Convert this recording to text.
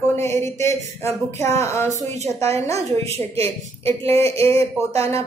એ રીતે ભૂખ્યા સૂઈ જતા એ ના જોઈ શકે, એટલે એ પોતાના.